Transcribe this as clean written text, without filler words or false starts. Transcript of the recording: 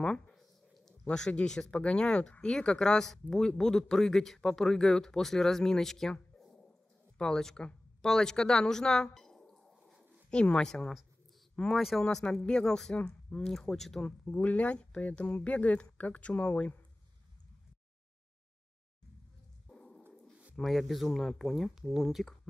Лошадей сейчас погоняют и как раз будут прыгать, попрыгают после разминочки. Палочка. Палочка, да, нужна. И Мася у нас. Мася у нас набегался. Не хочет он гулять, поэтому бегает как чумовой. Моя безумная пони, Лунтик.